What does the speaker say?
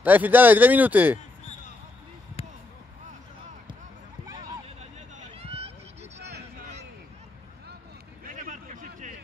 Daj, Filip, dawaj, 2 minuty.